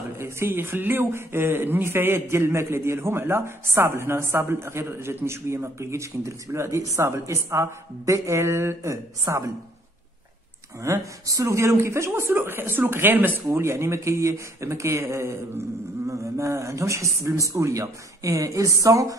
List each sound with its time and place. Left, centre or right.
0.2 s speech: right
8.9 s speech: right
10.8 s speech: right
13.6 s speech: right